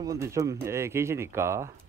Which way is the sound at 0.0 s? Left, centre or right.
Centre.